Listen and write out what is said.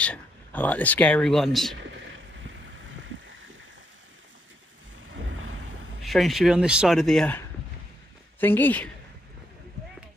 I like the scary ones. Strange to be on this side of the thingy.